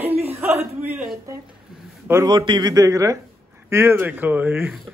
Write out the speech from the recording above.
आदमी रहता है। और वो टीवी देख रहे हैं, ये देखो भाई।